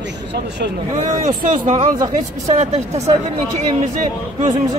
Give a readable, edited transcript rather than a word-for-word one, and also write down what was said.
Sadəcə sözlə. Yox, sözlə, ancaq heç bir sənəddə təsəvvür edin ki, evimizi gözümüzün.